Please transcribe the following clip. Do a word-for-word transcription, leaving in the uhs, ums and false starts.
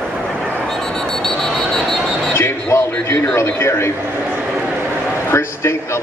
James Wilder Junior on the carry. Chris Staten on